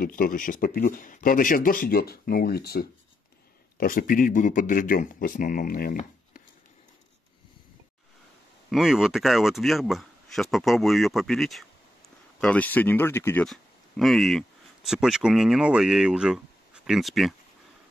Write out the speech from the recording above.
Тут тоже сейчас попилю. Правда, сейчас дождь идет на улице. Так что пилить буду под дождем в основном, наверное. Ну и вот такая вот верба. Сейчас попробую ее попилить. Правда, сегодня дождик идет. Ну и цепочка у меня не новая, я ее уже, в принципе,